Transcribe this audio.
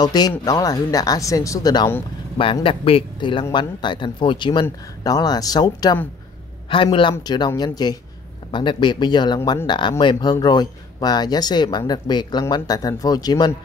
Đầu tiên đó là Hyundai Accent số tự động bản đặc biệt thì lăn bánh tại thành phố Hồ Chí Minh đó là 625 triệu đồng nha anh chị. Bản đặc biệt bây giờ lăn bánh đã mềm hơn rồi và giá xe bản đặc biệt lăn bánh tại thành phố Hồ Chí Minh.